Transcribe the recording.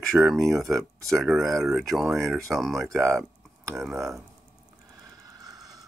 Picture of me with a cigarette or a joint or something like that. And